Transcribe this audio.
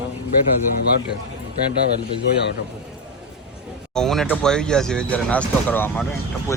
બેઠા છે વાટે, પેન્ટ આવે એટલે પછી જોઈ આવો ટપુ. હું ને ટપુ આવી ગયા છીએ અત્યારે નાસ્તો કરવા માટે. ટપુ.